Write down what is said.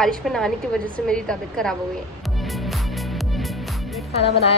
बारिश में नहाने की वजह से मेरी तबीयत ख़राब हो गई है। खाना बनाया।